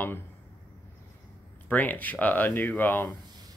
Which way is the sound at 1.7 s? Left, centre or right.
Left.